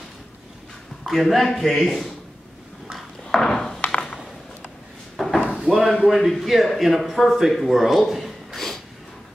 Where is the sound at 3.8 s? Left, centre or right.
Left.